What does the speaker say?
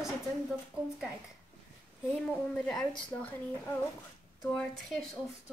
Zitten, dat komt, kijk, helemaal onder de uitslag en hier ook. Door het gips of